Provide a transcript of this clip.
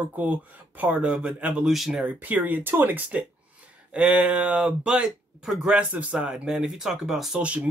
Part of an evolutionary period to an extent. But progressive side, man, if you talk about social